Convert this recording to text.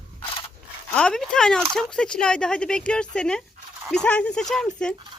Abi bir tane al. Çabuk seç İlayda. Hadi bekliyoruz seni. Bir tanesini seçer misin?